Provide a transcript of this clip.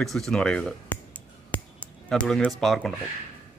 Switch എന്ന് പറയുന്നത്. അതിലൂടെ ഇങ്ങനെ സ്പാർക്ക് ഉണ്ടാവും.